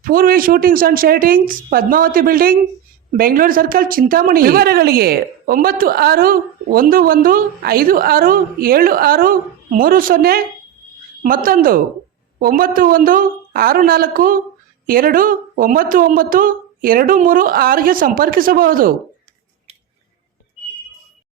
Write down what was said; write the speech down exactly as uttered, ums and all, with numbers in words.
Purvi shootings and shirtings, Padmavati building, Bengaluru circle, Chintamani. ವಿವರಗಳಿಗೆ ಒಂಬತ್ತು ಆರು ಒಂದು ಒಂದು ಐದು ಆರು ಏಳು ಆರು ಮೂರು ಸೊನ್ನೆ, ಮತ್ತೊಂದು ಒಂಬತ್ತು ಒಂದು ಆರು ನಾಲ್ಕು ಎರಡು ಒಂಬತ್ತು ಒಂಬತ್ತು ಎರಡು ಮೂರು ಆರುಗೆ ಸಂಪರ್ಕಿಸಬಹುದು.